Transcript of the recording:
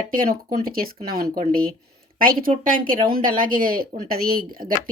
గట్టిగా నొక్కుంటూ చేసుకున్నాం అనుకోండి, పైకి చూడటానికి రౌండ్ అలాగే ఉంటుంది, గట్టి.